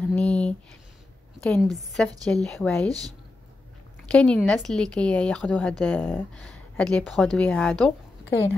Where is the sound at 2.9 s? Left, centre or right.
Centre.